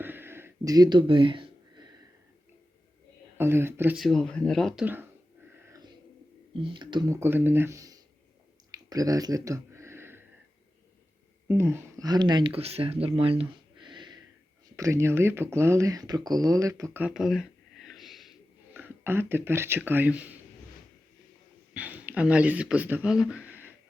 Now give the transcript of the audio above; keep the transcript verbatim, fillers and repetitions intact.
Дві доби. Але працював генератор, тому коли мене привезли, то, ну, гарненько все, нормально. Прийняли, поклали, прокололи, покапали. А тепер чекаю. Аналізи поздавала.